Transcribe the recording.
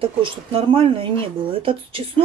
Такой, чтобы нормальное не было. Этот чеснок.